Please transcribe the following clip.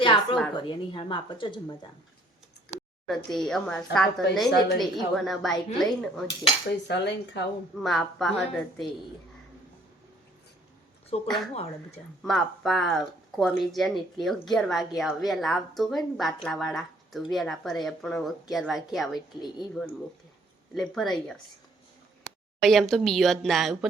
તે આપણે કરીએ નિહાળમાં આપણે ચો જમવા જવાનું. તે અમાર સાધન નહીં ને એટલે ઈવાના બાઈક લઈને જ્યાં. પૈસા લઈને ખાવું. મા પપ્પા હદ તે. છોકરા શું આવડે બિચારા? મા પપ્પા કોમે જ્યાં ને એટલે 11 વાગે આવે. વહેલા આવતો હોય ને બાટલાવાળા તો વહેલા ભરાય, પણ 11 વાગે આવે એટલે ઈવન મોકલે એટલે ભરાઈ આવશે. પછી એમ તો બીયો જ ના આવે.